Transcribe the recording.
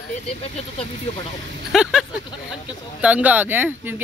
दे बैठे तो वीडियो बनाओ। तंग आ गए। जिनके।